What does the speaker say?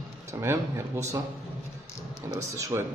تمام، هي البوصة هنا بس شوية.